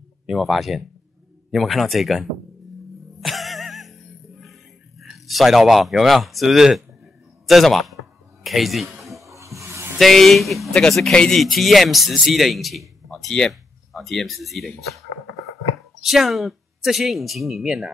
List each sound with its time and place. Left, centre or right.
0.3 s a man's voice: centre
3.2 s music: centre
5.1 s a man's voice: centre
9.0 s a sound: centre
9.3 s a sound: right
9.9 s a man's voice: centre
16.0 s a man's voice: centre